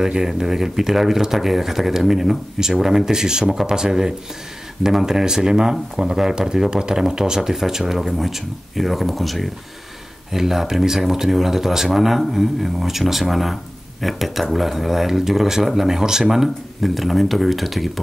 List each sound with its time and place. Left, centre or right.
0.0 s speech: centre
16.8 s speech: centre